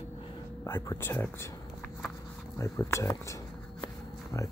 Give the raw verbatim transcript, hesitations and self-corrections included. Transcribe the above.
I protect, I protect, I